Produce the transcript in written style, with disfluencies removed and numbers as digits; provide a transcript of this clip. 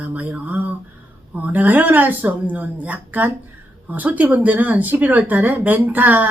막 이런 내가 헤어날 수 없는 약간 소띠분들은 11월 달에 멘탈.